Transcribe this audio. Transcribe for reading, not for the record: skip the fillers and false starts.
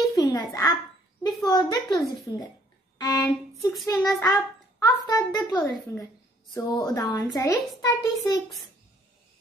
Fingers up before the closed finger and 6 fingers up after the closed finger. So the answer is 36.